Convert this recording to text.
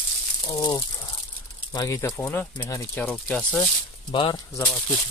Hop, magnitofoni, mexanik korobkasi, bar, заводской.